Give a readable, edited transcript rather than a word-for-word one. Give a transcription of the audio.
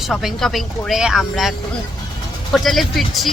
Shopping topping করে আমরা এখন হোটেলে ফিরছি।